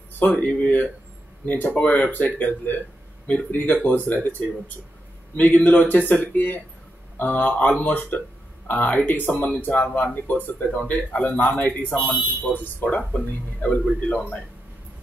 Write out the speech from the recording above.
So ఇవి నేను చెప్పబోయే వెబ్సైట్కి వెళ్తే మీరు ఫ్రీగా కోర్సులు అయితే చేయవచ్చు. మీకు ఇందులో వచ్చేసరికి ఆల్మోస్ట్ ఐటీకి సంబంధించిన అన్ని కోర్సెస్ అయితే ఉంటాయి. అలా నాన్ ఐటీకి సంబంధించిన కోర్సెస్ కూడా కొన్ని అవైలబిలిటీలో ఉన్నాయి.